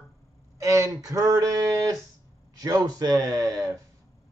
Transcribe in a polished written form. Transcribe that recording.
And Curtis Joseph.